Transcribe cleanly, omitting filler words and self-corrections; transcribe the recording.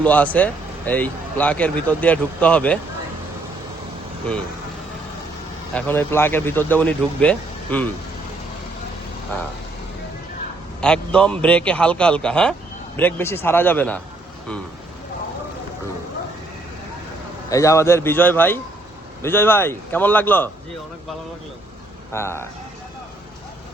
আছে, এই প্লাকের ভিতর দিয়ে ঢুকতে হবে। এখন এই প্লাকের ভিতর দিয়ে উনি ঢুকবে। হ্যাঁ, একদম ব্রেকে হালকা হালকা, হ্যাঁ, ব্রেক বেশি ছাড়া যাবে না। হুম হুম। এই যে আমাদের বিজয় ভাই। বিজয় ভাই, কেমন লাগলো? জি, অনেক ভালো লাগলো। হ্যাঁ।